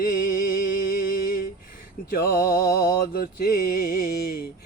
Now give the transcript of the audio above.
জল চেয়ে।